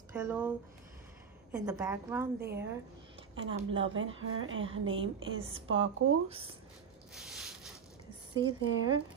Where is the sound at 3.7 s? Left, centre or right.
Right.